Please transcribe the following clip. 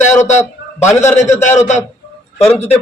तयार होतात, बाणेदार नेते तयार होतात, परंतु ते.